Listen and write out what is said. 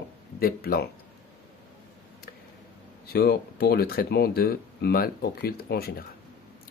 Des plantes pour le traitement de mal occulte en général.